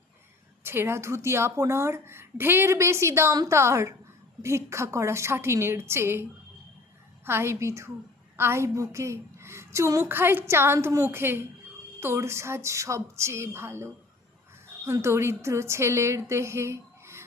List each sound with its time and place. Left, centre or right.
0.6 s a woman's voice: right
7.3 s a woman's voice: right
15.0 s a woman's voice: right